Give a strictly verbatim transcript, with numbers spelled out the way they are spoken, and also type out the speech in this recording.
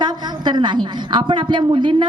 का? तर नाही. आपण आपल्या मुलींना.